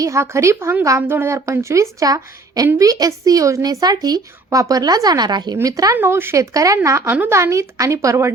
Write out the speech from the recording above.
हा खरीप हंगाम 2025च्या NBSC योजनेसाठी वापरला जाणार आहे. मित्रांनो, शेतकऱ्यांना अनुदानित आणि परवडणाऱ्या.